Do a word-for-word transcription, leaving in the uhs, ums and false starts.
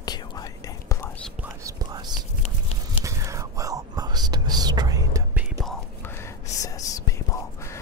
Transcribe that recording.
Q I A plus plus plus. Well, most straight people, cis people,